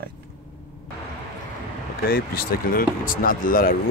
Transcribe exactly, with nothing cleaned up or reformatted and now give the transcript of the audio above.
Okay, please take a look. It's not a lot of room.